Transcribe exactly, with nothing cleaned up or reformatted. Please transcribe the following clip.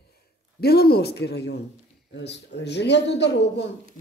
Беломорский район. Железную дорогу.